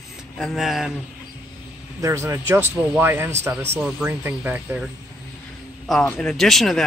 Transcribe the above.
And then there's an adjustable Y end stop, this little green thing back there. In addition to that,